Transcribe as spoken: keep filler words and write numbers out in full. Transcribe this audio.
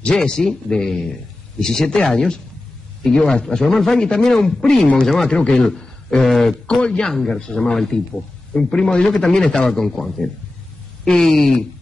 Jesse, de diecisiete años, siguió a, a su hermano Frank y también a un primo que se llamaba, creo que el eh, Cole Younger se llamaba el tipo, un primo de ellos que también estaba con Quantico. Y